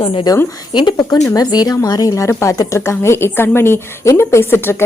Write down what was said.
சொன்னதும் இந்த பக்கம் நம்ம வீரா மாற எல்லாரும் பார்த்துட்டு இருக்காங்க. ஏ கண்மணி, என்ன பேசிட்டு இருக்க?